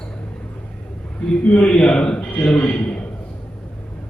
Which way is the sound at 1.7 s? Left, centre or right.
Left.